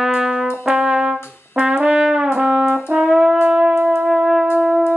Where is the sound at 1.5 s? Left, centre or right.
Right.